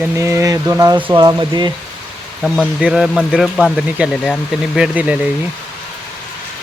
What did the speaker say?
त्यांनी 2016मध्ये मंदिर बांधणी केलेलं आहे आणि त्यांनी भेट दिलेली आहे.